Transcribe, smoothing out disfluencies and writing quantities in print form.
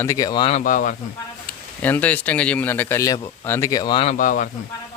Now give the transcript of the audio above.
అందుకే వాన బాగా పడుతుంది. ఎంతో ఇష్టంగా చిమ్మిందంట కల్లేపు, అందుకే వాన బాగా పడుతుంది.